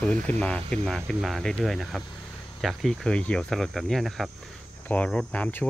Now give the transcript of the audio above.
ฟื้นขึ้นมาขึ้นมาขึ้นมาเรื่อยๆนะครับ จากที่เคยเหี่ยวสลดแบบนี้นะครับ พอรดน้ำช่วย